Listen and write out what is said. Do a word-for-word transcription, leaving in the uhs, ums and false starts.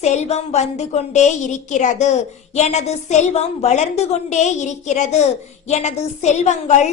செல்வம் வந்து கொண்டே இருக்கிறது. எனது செல்வம் வளர்ந்து கொண்டே இருக்கிறது. எனது செல்வங்கள்.